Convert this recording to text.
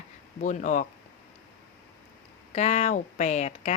บนออก 989